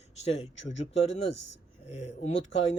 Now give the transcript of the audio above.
İşte çocuklarınız, umut kaynağı.